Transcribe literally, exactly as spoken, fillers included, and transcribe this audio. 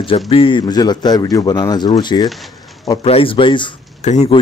जब भी मुझे लगता है वीडियो बनाना ज़रूर चाहिए। और प्राइस वाइज कहीं कोई।